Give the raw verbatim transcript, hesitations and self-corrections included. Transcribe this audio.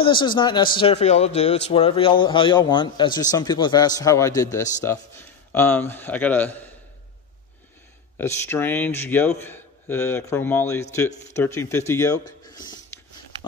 This is not necessary for y'all to do. It's whatever y'all, how y'all want. As just some people have asked how I did this stuff. Um, I got a, a strange yoke, uh, chromoly thirteen fifty yoke.